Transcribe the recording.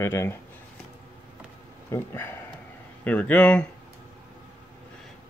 Ahead and there we go.